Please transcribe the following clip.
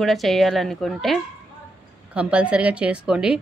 కూడా చేయాలనుకుంటే కంపల్సరీగా చేసుకోండి.